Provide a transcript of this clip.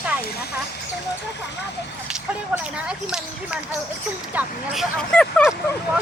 ไก่นะคะตรงนู้นก็สามารถเป็นแบบเขาเรียกว่าอะไรนะไอ้ที่มันเอาไอ้ซุ่มจับอย่างเงี้ยแล้วก็เอามือล้วง